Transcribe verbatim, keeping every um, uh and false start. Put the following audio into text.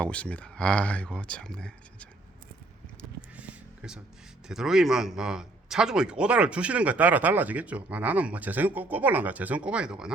하고 있습니다. 아이고 참네 진짜. 그래서 되도록이면 뭐 차주분 오다를 주시는 거에 따라 달라지겠죠. 아, 나는 뭐 재생 꼽 꼽을란다. 재생 꼽아야 되고.